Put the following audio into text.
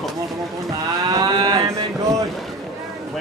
Come on, come on, come on. Nice. Good.